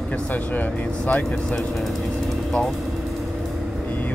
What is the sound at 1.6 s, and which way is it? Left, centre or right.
Speech, centre.